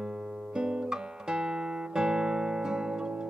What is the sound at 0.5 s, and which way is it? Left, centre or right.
Guitar, right.